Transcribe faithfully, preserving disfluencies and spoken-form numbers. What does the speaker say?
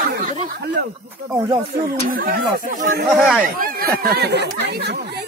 哦，要修路你老师。哎。